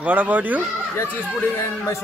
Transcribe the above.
What about you? Yeah, cheese pudding and Mysore.